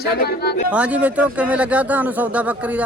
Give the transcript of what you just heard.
ہاں جی مترو، کیویں لگا تہانوں سودا بکری دا؟